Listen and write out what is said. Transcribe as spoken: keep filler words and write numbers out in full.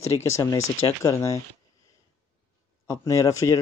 तरीके से हमने इसे चेक करना है। अपने रेफ्रिजरेटर।